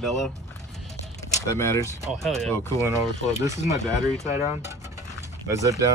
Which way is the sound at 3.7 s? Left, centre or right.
Centre.